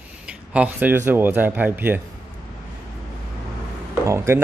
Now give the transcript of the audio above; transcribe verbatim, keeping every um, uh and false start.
好，这就是我在拍片。好，跟。